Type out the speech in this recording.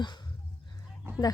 দেখো।